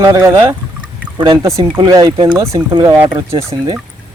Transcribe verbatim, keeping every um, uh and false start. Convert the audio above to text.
ఉన్నారు కదా, ఇప్పుడు ఎంత సింపుల్గా అయిపోయిందో, సింపుల్గా వాటర్ వచ్చేసింది.